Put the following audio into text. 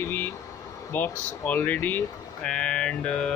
TV box already, and